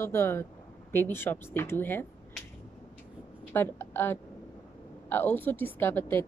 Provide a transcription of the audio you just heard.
Of the baby shops they do have. But I also discovered that